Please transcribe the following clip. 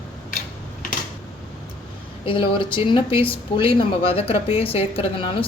இதில் ஒரு சின்ன பீஸ் புளி நம்ம வதக்கிறப்பயே சேர்க்கறதுனாலும்.